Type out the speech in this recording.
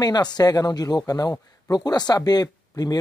Na cega não, de louca não. Procura saber primeiro.